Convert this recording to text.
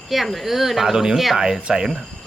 แก้มน่ะเออ ปลาตัวนี้มันตายใส่มัน